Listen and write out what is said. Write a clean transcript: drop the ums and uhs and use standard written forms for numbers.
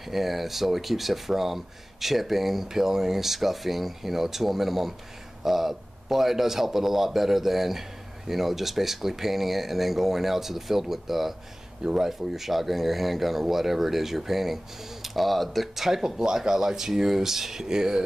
And so it keeps it from chipping, peeling, scuffing, you know, to a minimum. But it does help it a lot better than, you know, just basically painting it and then going out to the field with your rifle, your shotgun, your handgun, or whatever it is you're painting. The type of black I like to use is